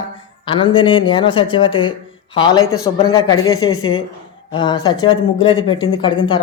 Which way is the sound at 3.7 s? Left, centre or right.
Left.